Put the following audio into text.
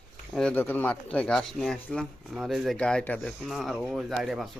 এই দেখুন মাঠটা ঘাস নিয়ে আসলাম। আমার এই যে গাইটা দেখুন, আর ওই জায়গায় বাছুর।